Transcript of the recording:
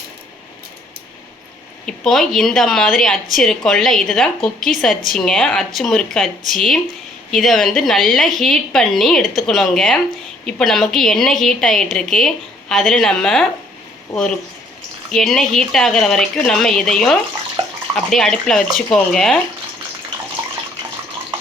இப்போ இந்த மாதிரி அச்சு இருக்கும்ல, இதுதான் குக்கீஸ் அச்சுங்க, அச்சு முறுக்கு அச்சு. இதை வந்து நல்லா ஹீட் பண்ணி எடுத்துக்கணுங்க. இப்போ நமக்கு எண்ணெய் ஹீட் ஆகிட்டுருக்கு. அதில் நம்ம ஒரு எண்ணெய் ஹீட் ஆகிற வரைக்கும் நம்ம இதையும் அப்படியே அடுப்பில் வச்சுக்கோங்க.